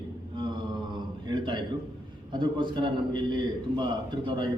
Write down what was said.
ಹೇಳ್ತಾಯಿದ್ರು. ಅದಕ್ಕೋಸ್ಕರ ನಮಗೆ ಇಲ್ಲಿ ತುಂಬ ಹತ್ತಿರದವರಾಗಿ.